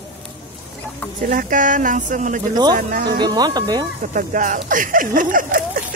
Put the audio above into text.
Silahkan langsung menuju ke sana. Ke Tegal.